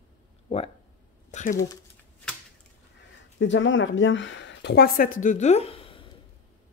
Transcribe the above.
Ouais, très beau. Les diamants ont l'air bien. 3 sets de 2.